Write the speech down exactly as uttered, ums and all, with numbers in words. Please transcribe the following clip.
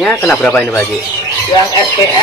Kena berapa ini Pak Haji? Yang S P